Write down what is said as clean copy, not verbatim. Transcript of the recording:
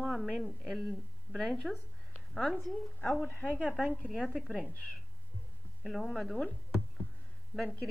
من ال branches. عندي أول حاجة pancreatic branch اللي هم دول.